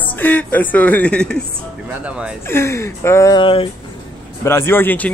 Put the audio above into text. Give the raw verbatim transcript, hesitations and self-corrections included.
É sobre isso. E nada mais. Ai. Brasil, Argentina.